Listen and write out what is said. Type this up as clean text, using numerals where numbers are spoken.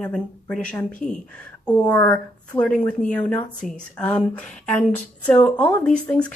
Of a British MP, or flirting with neo-Nazis. And so all of these things